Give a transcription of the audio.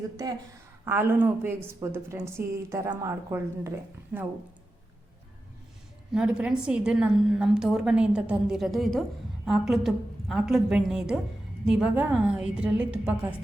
ಸಿಗುತ್ತೆ, ಹಾಲೂ ಉಪಯೋಗಿಸ್ಬೋದು ಫ್ರೆಂಡ್ಸ್ ಈ ಥರ ಮಾಡಿಕೊಂಡ್ರೆ ನಾವು. ನೋಡಿ ಫ್ರೆಂಡ್ಸ್, ಇದು ನಮ್ಮ ತವ್ರ ಮನೆಯಿಂದ ತಂದಿರೋದು. ಇದು ಆಕಳ ತುಪ್ಪ, ಆಕಳದ ಬೆಣ್ಣೆ ಇದು. ಇವಾಗ ಇದರಲ್ಲಿ ತುಪ್ಪ ಕಾಸ್ತಾ.